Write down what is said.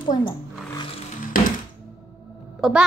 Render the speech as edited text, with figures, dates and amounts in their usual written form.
Pueden ver. Opa.